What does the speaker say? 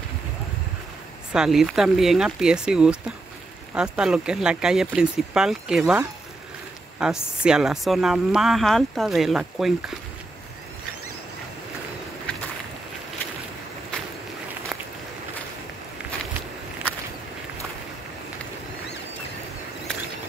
Salir también a pie si gusta hasta lo que es la calle principal que va hacia la zona más alta de la cuenca.